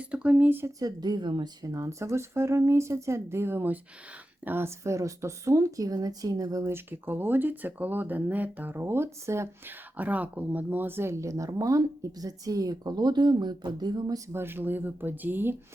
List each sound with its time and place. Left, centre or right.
0.0 s speech: centre
0.8 s speech: right
1.7 s speech: right
6.7 s speech: right
9.6 s speech: right
11.1 s speech: right
14.3 s speech: right